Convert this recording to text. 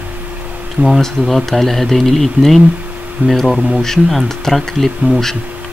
ثم هنا ستضغط على هذين الاثنين، Mirror Motion and Track Leap Motion.